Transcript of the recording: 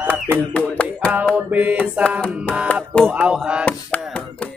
Bil bu'di au bi sama pu au hana.